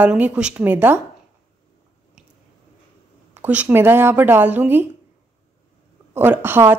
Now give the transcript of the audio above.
डालूंगी खुश्क मैदा। खुश्क मैदा यहाँ पर डाल दूँगी और हाथ।